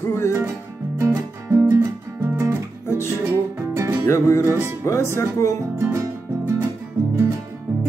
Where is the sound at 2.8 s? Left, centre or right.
Left.